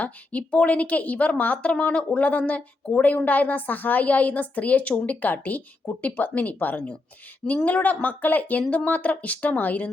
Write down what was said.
ഇപ്പോൾ എനിക്ക് ഇവർ മാത്രമാണ് ഉള്ളതെന്ന് കൂടെയുണ്ടായിരുന്ന സഹായിയായിരുന്ന സ്ത്രീയെ ചൂണ്ടിക്കാട്ടി കുട്ടിപ്പത്മിനി പറഞ്ഞു. നിങ്ങളുടെ മക്കളെ എന്തുമാത്രം ഇഷ്ടമായിരുന്നു.